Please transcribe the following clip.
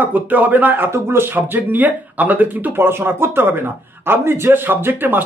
করতে হবে না, এতগুলো সাবজেক্ট নিয়ে আপনাদের কিন্তু পড়াশোনা করতে হবে না। আপনি যে সাবজেক্টে